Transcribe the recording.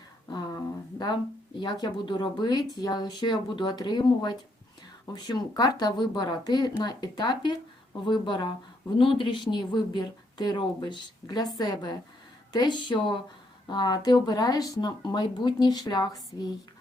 Да? Як я буду робити, що я буду отримувати. В общем, карта вибора. Ти на етапі вибора, внутрішній вибір ти робиш для себе. Те, що ти обираєш на майбутній шлях свій.